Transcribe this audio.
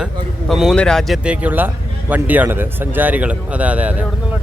ഇപ്പോൾ 3 രാജ്യത്തേക്കുള്ള വണ്ടിയാണിത്, സഞ്ചാരികളും. അതെ അതെ അതെ.